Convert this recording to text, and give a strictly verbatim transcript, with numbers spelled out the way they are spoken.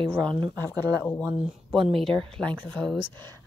Run, I've got a little one, one meter length of hose.